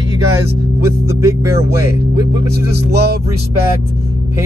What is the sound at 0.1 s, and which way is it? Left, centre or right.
Speech, centre.